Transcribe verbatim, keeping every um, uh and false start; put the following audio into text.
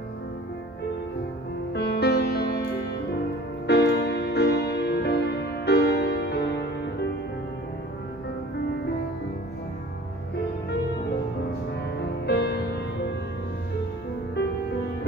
(no speech)